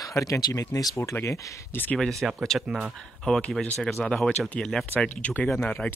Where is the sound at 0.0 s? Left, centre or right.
Left.